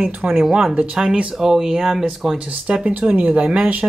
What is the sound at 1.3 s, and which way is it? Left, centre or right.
Speech, centre.